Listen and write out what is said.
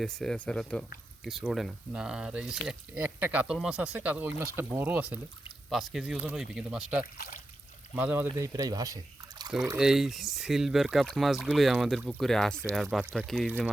এছাড়া তো কিছু ওড়ে না। না, আর এই যে একটা কাতল মাছ আছে, ওই মাছটা বড় আছে, 5 কেজি ওজন হইবে, কিন্তু মাছটা মাঝে মাঝে দেখি প্রায় ভাসে। তো এই সিলভার কাপ মাছগুলোই আমাদের পুকুরে আছে, আর বাদ বাকি যে।